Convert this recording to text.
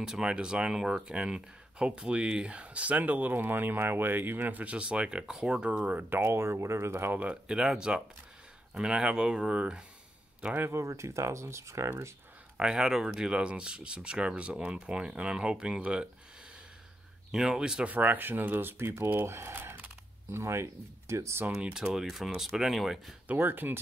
Into my design work and hopefully send a little money my way, even if it's just like a quarter or a dollar, whatever the hell that, it adds up. I mean, I have over, do I have over 2,000 subscribers? I had over 2,000 subscribers at one point, and I'm hoping that, you know, at least a fraction of those people might get some utility from this. But anyway, the work continues.